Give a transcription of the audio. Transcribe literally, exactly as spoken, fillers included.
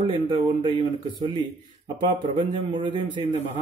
என்ற ஒன்றை இவனுக்கு சொல்லி, அப்பா, பிரபஞ்சம் முழுவதும் சேர்ந்த மகா